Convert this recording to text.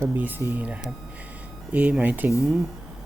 ก็ BC นะครับ A หมายถึง